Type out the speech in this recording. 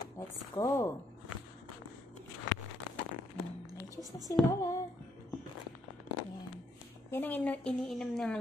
Let's go! May juice na si Lola. Yan. Yan ang iniinom ng